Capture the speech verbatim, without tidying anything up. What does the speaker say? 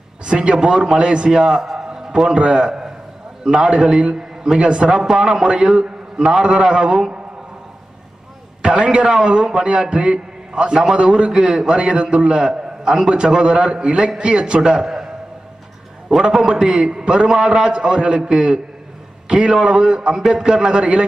Singapore, Malaysia போன்ற நாடுகளில் மிக சிறப்பான முறையில் நாரதராகவும் கலைஞராகவும் பணியாற்றி நமது ஊருக்கு வருகை தந்துள்ள அன்பு சகோதரர் இலக்கிய சுடர் உடப்பம்பட்டி பெருமாள்ராஜ் அவர்களுக்கு கீழோளவு அம்பேத்கர் நகர் இளைஞர்.